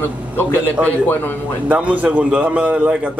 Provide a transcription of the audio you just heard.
O que le pegue cuerno a mi mujer. Dame un segundo, déjame darle like a